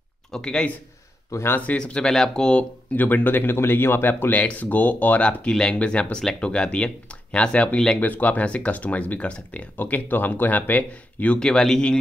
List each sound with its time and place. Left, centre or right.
0.3 s speech: centre
1.3 s speech: left
1.8 s speech: centre
2.9 s speech: left
4.1 s speech: left
5.5 s speech: centre
8.0 s speech: left
11.3 s speech: centre